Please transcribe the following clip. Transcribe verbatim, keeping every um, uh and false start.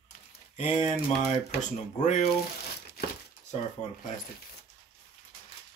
And my personal grail. Sorry for all the plastic.